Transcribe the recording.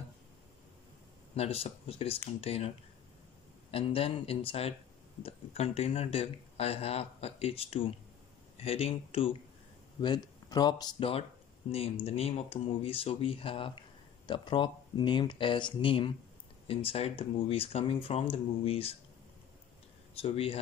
Let us suppose it is container, and then inside the container div I have a h2 heading 2 with props dot name, the name of the movie. So we have the prop named as name inside the movies coming from the movies. So we